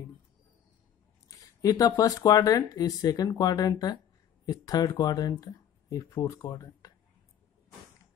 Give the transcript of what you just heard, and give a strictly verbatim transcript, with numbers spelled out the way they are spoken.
ये था first quadrant, ये सेकंड क्वाड्रेंट है, ये थर्ड क्वाड्रेंट है, ये फोर्थ क्वाड्रेंट है।